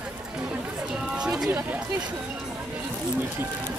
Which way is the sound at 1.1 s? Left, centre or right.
Centre.